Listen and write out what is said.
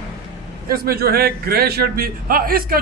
इसमें जो है ग्रे शेड भी, हाँ इसका।